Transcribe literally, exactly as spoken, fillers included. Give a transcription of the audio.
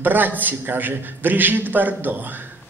Братці, каже, Бріжит Бардо.